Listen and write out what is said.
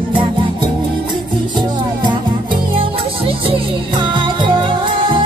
呀，你自己说呀，你又不是奇葩。